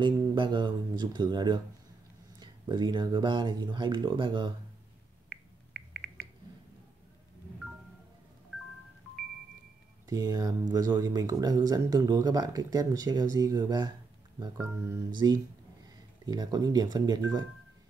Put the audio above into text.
Lên 3G mình dùng thử là được. Bởi vì là G3 này thì nó hay bị lỗi 3G. Thì vừa rồi thì mình cũng đã hướng dẫn tương đối các bạn cách test một chiếc LG G3 mà còn zin thì là có những điểm phân biệt như vậy.